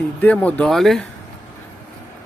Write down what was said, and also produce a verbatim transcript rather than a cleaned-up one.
Йдемо далі.